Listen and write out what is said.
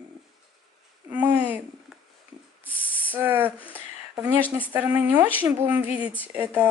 Мы с внешней стороны не очень будем видеть это.